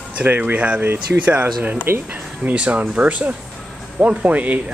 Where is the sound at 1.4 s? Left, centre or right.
Right.